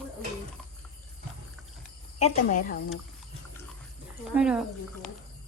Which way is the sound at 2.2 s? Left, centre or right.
Left.